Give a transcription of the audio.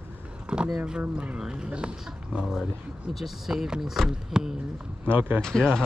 Never mind. Alrighty. You just saved me some pain. Okay, yeah.